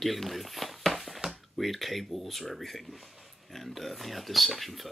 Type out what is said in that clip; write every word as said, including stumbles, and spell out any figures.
Dealing with weird cables or everything. And uh, they add this section first.